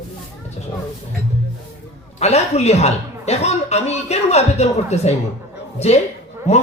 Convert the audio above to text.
আচ্ছা, শোনো। আলা কুল্লি হাল, এখন আমি কেন আবেদন করতে চাইমু যে।